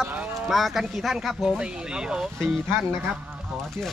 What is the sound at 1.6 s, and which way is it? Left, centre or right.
Speech, centre.